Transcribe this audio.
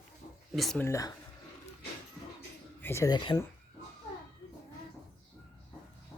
বিসমিল্লাহ। এই যে দেখেন।